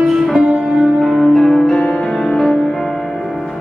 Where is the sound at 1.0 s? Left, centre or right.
Centre.